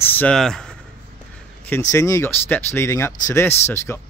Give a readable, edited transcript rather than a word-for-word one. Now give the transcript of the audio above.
Let's continue. You've got steps leading up to this. So it's got